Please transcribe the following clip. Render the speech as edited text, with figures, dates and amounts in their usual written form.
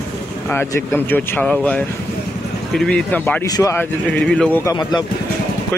आज एकदम जो छा हुआ है, फिर भी इतना बारिश हुआ आज, फिर भी लोगों का मतलब कोई।